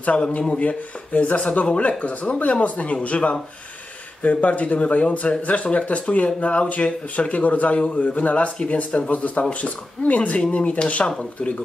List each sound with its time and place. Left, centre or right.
0.0 s speech: left